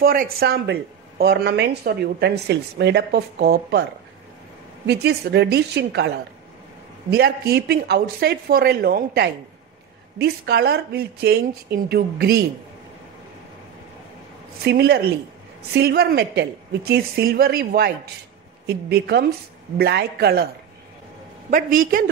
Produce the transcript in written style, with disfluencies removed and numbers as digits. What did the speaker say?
For example, ornaments or utensils made up of copper, which is reddish in color. They are keeping outside for a long time. This color will change into green. Similarly, silver metal, which is silvery white, it becomes black color. But we can